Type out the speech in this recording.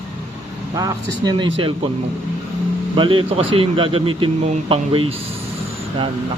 Ma-access niya na yung cellphone mo. Bali, ito kasi yung gagamitin mong pang Waze. Yan.